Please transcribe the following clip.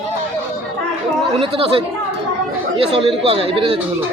Unit na se. Iye sol iri ko age, ibere se solo.